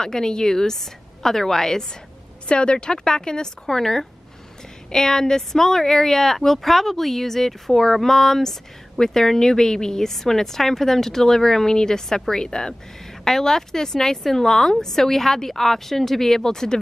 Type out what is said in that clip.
Gonna use otherwise. So they're tucked back in this corner, and this smaller area, we'll probably use it for moms with their new babies when it's time for them to deliver and we need to separate them. I left this nice and long so we had the option to be able to